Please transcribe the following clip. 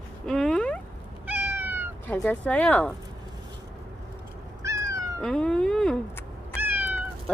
응? 잘 잤어요? 음.